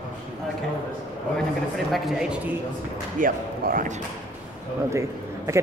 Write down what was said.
Okay. All right, I'm going to put it back to HD. Yep, all right. Will do. Okay.